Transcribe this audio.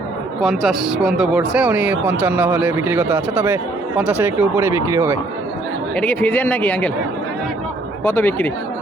50 পর্যন্ত পড়ছে, উনি 55 হলে বিক্রি করতে আছে, তবে 50-এর একটু উপরে বিক্রি হবে। এটা কি ফিজিয়ান নাকি আঙ্কেল? কত বিক্রি?